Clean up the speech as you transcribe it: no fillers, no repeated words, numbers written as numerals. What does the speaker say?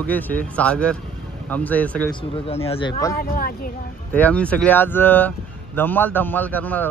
योगेश आहे, सागर, आमचं हे सगळे सूरज आणि अजय पण ते आम्ही सगळे आज धम्माल धम्माल करणार.